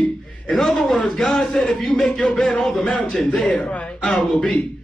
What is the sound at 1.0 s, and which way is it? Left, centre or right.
Speech, centre.